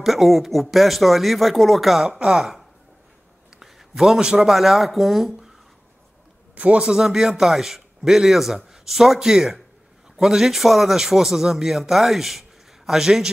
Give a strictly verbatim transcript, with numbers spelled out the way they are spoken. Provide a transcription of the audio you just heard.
O, o Pestel ali vai colocar, ah, vamos trabalhar com forças ambientais. Beleza. Só que, quando a gente fala das forças ambientais, a gente